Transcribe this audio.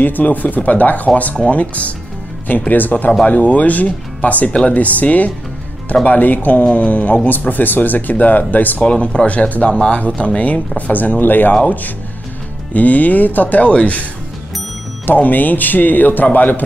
Eu fui para Dark Horse Comics, que é a empresa que eu trabalho hoje, passei pela DC, trabalhei com alguns professores aqui da escola no projeto da Marvel também, para fazendo layout, e tô até hoje. Atualmente eu trabalho